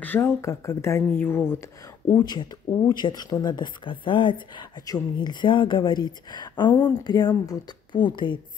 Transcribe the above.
Жалко, когда они его вот учат, учат, что надо сказать, о чем нельзя говорить, а он прям вот путается.